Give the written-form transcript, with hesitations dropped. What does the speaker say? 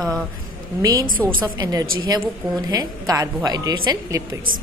Main source of energy है वो कौन है? Carbohydrates and lipids.